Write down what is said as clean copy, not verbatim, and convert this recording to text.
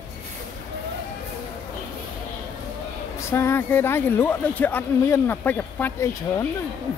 ផ្សារគេដែរគេលក់ដូចជាអត់មានបិចបាច់អីច្រើន។